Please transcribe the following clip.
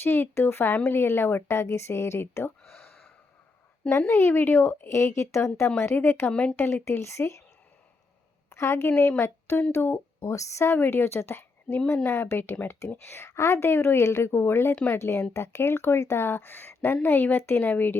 ಇತ್ತು, ಫ್ಯಾಮಿಲಿ ಎಲ್ಲ ಒಟ್ಟಾಗಿ ಸೇರಿದ್ದು. ನನ್ನ ಈ ವಿಡಿಯೋ ಹೇಗಿತ್ತು ಅಂತ ಮರೀದೆ ಕಮೆಂಟಲ್ಲಿ ತಿಳಿಸಿ. ಹಾಗೆಯೇ ಮತ್ತೊಂದು ಹೊಸ ವಿಡಿಯೋ ಜೊತೆ ನಿಮ್ಮನ್ನು ಭೇಟಿ ಮಾಡ್ತೀನಿ. ಆ ದೇವರು ಎಲ್ರಿಗೂ ಒಳ್ಳೇದು ಮಾಡಲಿ ಅಂತ ಕೇಳ್ಕೊಳ್ತಾ ನನ್ನ ಇವತ್ತಿನ ವಿಡಿಯೋ.